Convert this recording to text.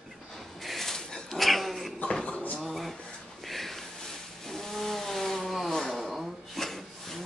Oh, Jesus.